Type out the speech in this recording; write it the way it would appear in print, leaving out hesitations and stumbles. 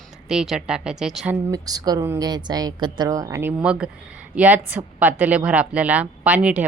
ते याच्यात टाकायचं आहे. छान मिक्स करून घ्यायचं आहे एकत्र आणि मग याच पातेलेभर आपल्याला पाणी ठेवायचं.